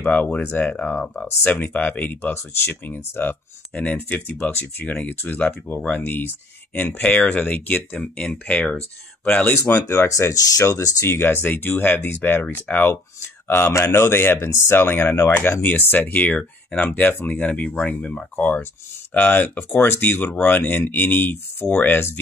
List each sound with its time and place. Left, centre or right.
0.0 s speech: left
1.4 s speech: left
2.3 s speech: left
3.8 s speech: left
9.7 s speech: left
10.0 s speech: left
11.1 s speech: left
12.9 s speech: left